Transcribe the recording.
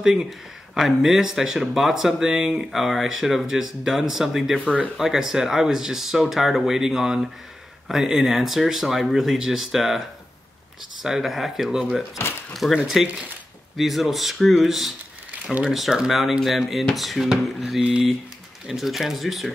I missed. I should have bought something, or I should have just done something different. Like I said, I was just so tired of waiting on an answer, so I really just decided to hack it a little bit. We're going to take these little screws and we're going to start mounting them into the transducer.